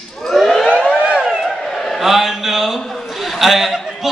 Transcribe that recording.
I know.